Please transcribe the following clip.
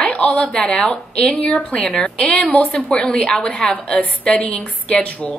Write all of that out in your planner, and most importantly, I would have a studying schedule.